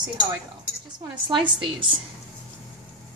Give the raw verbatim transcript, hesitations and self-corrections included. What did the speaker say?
See how I go. I just want to slice these.